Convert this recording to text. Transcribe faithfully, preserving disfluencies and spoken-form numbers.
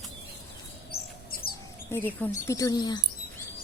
এই দেখুন পিটুনিয়া।